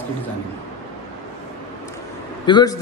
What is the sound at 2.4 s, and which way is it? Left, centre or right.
Speech, centre.